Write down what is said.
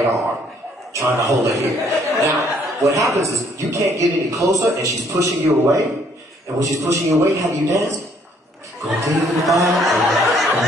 Arm, trying to hold her here. Now, what happens is you can't get any closer, and she's pushing you away. And when she's pushing you away, how do you dance?